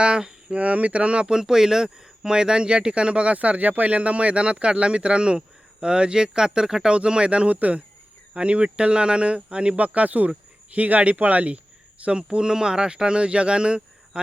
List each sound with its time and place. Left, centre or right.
0.0 s speech: centre
0.5 s speech: right